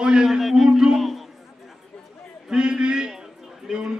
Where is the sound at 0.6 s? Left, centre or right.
Centre.